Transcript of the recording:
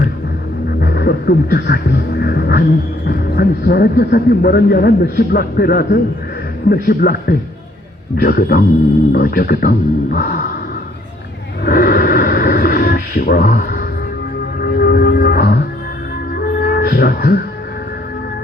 पण तुमच्यासाठी आणि स्वराज्यासाठी मरण याला नशीब लागते राज, नशीब लागते. जगदंब जगदंब. शिवा. हा राज.